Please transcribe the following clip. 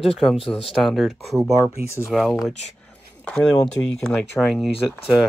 It just comes with a standard crowbar piece as well, which if you really want to, you can like try and use it to